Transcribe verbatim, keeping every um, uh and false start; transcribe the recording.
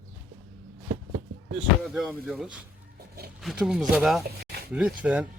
Bir sonra devam ediyoruz. YouTube'umuza da lütfen.